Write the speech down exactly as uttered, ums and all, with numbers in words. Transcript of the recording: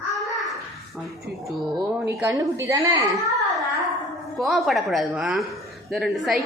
அச்சோ, நீ கண்ணுக்குட்டி தானே, கோவப்படக்கூடாதுமா. இந்த ரெண்டு சைக்கிள்.